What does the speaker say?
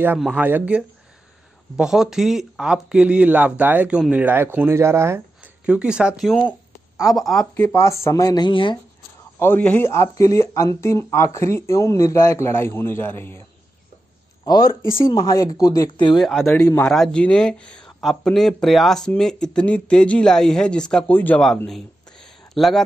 यह महायज्ञ बहुत ही आपके लिए लाभदायक एवं निर्णायक होने जा रहा है, क्योंकि साथियों अब आपके पास समय नहीं है और यही आपके लिए अंतिम, आखिरी एवं निर्णायक लड़ाई होने जा रही है। और इसी महायज्ञ को देखते हुए आदरणीय महाराज जी ने अपने प्रयास में इतनी तेजी लाई है जिसका कोई जवाब नहीं।